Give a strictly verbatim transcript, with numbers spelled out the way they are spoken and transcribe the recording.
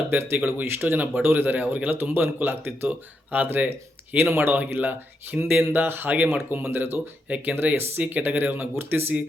ಅಭ್ಯರ್ಥಿಗಳಿಗೂ ಎಷ್ಟೋ ಜನ ಬಡವರಿದ್ದಾರೆ, ಅವರಿಗೆಲ್ಲ ತುಂಬ ಅನುಕೂಲ ಆಗ್ತಿತ್ತು. ಆದರೆ ಏನು ಮಾಡೋ ಹಾಗಿಲ್ಲ, ಹಿಂದೆಯಿಂದ ಹಾಗೆ ಮಾಡ್ಕೊಂಬಂದಿರೋದು. ಯಾಕೆಂದರೆ ಎಸ್ ಸಿ ಕ್ಯಾಟಗರಿಯವ್ರನ್ನ ಗುರುತಿಸಿ.